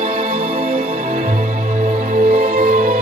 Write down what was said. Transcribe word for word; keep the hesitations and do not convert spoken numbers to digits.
(no speech)